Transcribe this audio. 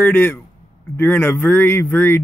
It during a very, very